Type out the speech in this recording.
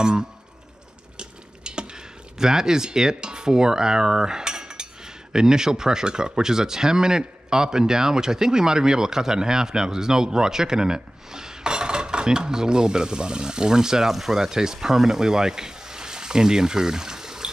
That is it for our initial pressure cook, which is a 10-minute up and down, which I think we might even be able to cut that in half now because there's no raw chicken in it. See, there's a little bit at the bottom of that. We'll rinse that out before that tastes permanently like Indian food.